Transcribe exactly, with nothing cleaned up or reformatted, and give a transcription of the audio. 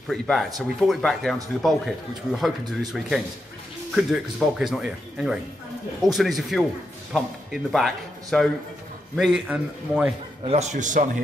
Pretty bad. So we brought it back down to the bulkhead, which we were hoping to do this weekend. Couldn't do it because the bulkhead's not here. Anyway, also needs a fuel pump in the back. So me and my illustrious son here.